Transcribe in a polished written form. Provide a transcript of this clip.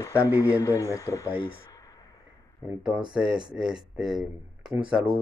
Están viviendo en nuestro país. Entonces, un saludo.